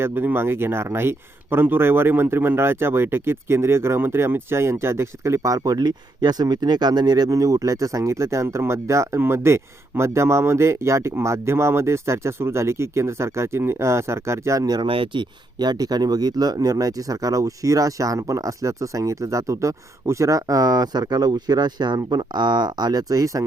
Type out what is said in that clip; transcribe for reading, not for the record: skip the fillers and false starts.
निर्यातबंदी मागे घेणार नाही. परंतु रविवारी मंत्रिमंडळाच्या बैठकीत केंद्रीय गृहमंत्री अमित शहा यांच्या अध्यक्षतेखाली पार पडली. या समितीने कांदा निर्यातबंदी उठल्याचं सांगितलं. त्यानंतर माध्यमामध्ये चर्चा सुरू झाली की केंद्र सरकारच्या निर्णयाची या ठिकाणी बघितलं, निर्णयाची सरकारला उशिरा शहाणपण असल्याचं सांगितलं जात होतं. सरकारला उशिरा शहाणपण आल्याचंही.